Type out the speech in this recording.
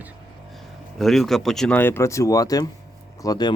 Грілка починає працювати. Кладемо.